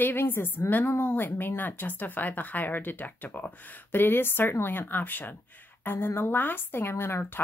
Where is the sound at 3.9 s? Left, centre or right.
Left.